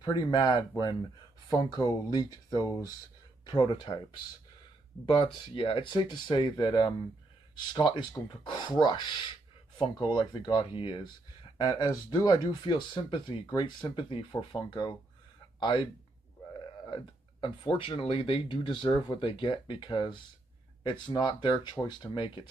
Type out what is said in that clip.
Pretty mad when Funko leaked those prototypes. But yeah, it's safe to say that Scott is going to crush Funko like the god he is. And as though I do feel sympathy, great sympathy for Funko, I unfortunately they do deserve what they get because it's not their choice to make it.